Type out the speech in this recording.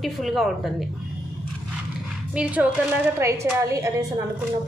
బ్యూటిఫుల్గా ఉంటుంది. మీరు చోకర్ లాగా ట్రై చేయాలి అనేసి అని అనుకున్నప్పుడు.